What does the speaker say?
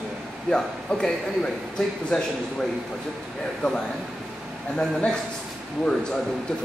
Yeah, okay, anyway, take possession is the way he puts it, the land. And then the next words are the different.